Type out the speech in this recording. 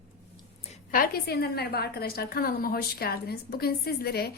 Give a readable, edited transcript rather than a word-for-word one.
Herkese yeniden merhaba arkadaşlar, kanalıma hoş geldiniz. Bugün sizlere